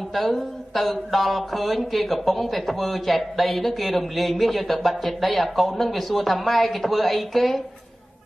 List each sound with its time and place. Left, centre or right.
0.1 s speech: centre